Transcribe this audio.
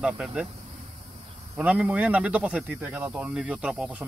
85. Γνώμη μου είναι να μην τοποθετείται κατά τον ίδιο τρόπο όπως ο